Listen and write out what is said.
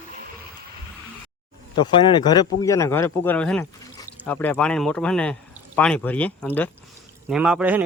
તો ફાઇનલી ઘરે પૂગ્યા ને ઘરે પૂગવાનું છે ને આપણે પાણીની મોટરમાં છે ને પાણી ભરીએ અંદર ને એમાં આપણે છે ને.